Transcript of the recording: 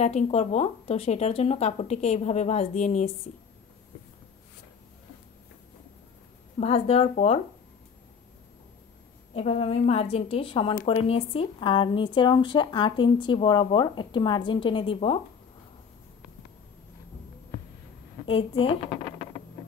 Cutting করব, তো সেটার জন্য কাপড়টিকে এইভাবে ভাঁজ দিয়ে নিয়েছি। ভাঁজ দেওয়ার পর এভাবে আমি মার্জিনটি সমান করে নিয়েছি আর নিচের অংশে 8 ইঞ্চি বরাবর একটি মার্জিন টেনে দিব। এই যে।